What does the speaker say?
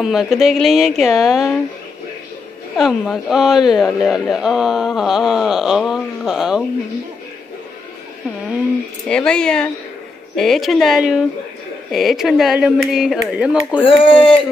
अम्मा को देख ली है क्या? अम्मा अले अले अले आ। ए भैया, ए छुंदालू, ए छुंदालू मली अले मको।